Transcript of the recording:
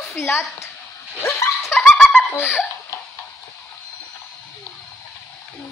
Flat. Oh.